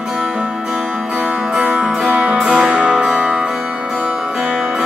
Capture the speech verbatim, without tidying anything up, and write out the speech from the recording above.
(no speech)